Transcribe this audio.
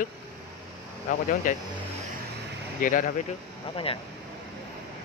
Đó cô chú anh chị, vừa ra phía trước đó cả nhà.